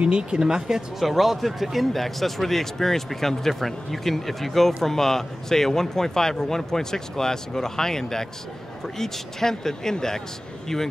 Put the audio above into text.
Unique in the market? So relative to index, that's where the experience becomes different. You can, if you go from, say, a 1.5 or 1.6 glass and go to high index, for each tenth of index, you